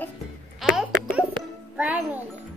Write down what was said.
It's funny.